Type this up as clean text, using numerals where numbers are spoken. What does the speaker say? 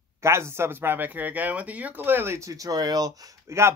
Guys, what's up? It's Brian back here again with the ukulele tutorial. We got